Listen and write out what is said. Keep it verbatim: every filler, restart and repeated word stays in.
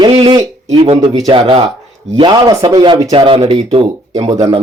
ಎಲ್ಲಿ ಈ ಒಂದು ವಿಚಾರ, ಯಾವ ಸಮಯ ವಿಚಾರ ನಡೆಯಿತು ಎಂಬುದನ್ನು.